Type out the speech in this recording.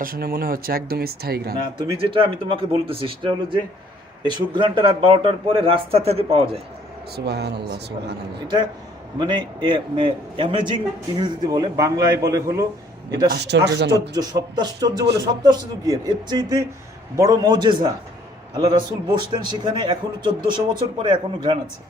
শুনে মনে হচ্ছে একদম স্থায়ী গ্রাম। না, তুমি যেটা আমি তোমাকে বলতেছি সেটা হলো যে এই সুঘ্রাণটা রাত 12টার পরে রাস্তা থেকে পাওয়া যায়। সুবহানাল্লাহ, সুবহানাল্লাহ। এটা মানে অ্যামেজিং ইংরেজিতে বলে, বাংলায় বলে হলো এটা আশ্চর্যজনক। আশ্চর্য, সপ্তাশ্চর্য বলে। সপ্তাশ্চর্য কি এর? এর চাইতে বড় মজেজা। আল্লাহ রাসূল বসতেন সেখানে, এখনো 1400 বছর পরে এখনো ঘ্রাণ আছে।